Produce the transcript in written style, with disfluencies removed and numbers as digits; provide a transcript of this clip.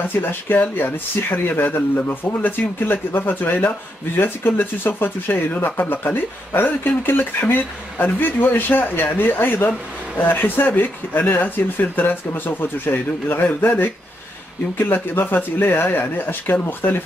هذه الأشكال يعني السحرية بهذا المفهوم التي يمكن لك إضافتها إلى فيديوهاتك التي سوف تشاهدون قبل قليل. بعد ذلك يمكن لك تحميل الفيديو وإنشاء يعني أيضا حسابك، يعني هذه الفلترات كما سوف تشاهدون إلى غير ذلك، يمكن لك إضافة إليها يعني أشكال مختلفة.